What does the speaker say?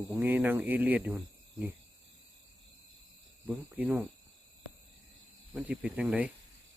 บักใหญ่นั่งเอเลียดอยู่นี่ เบิ่งพี่น้อง มันสิเป็นจั่งใด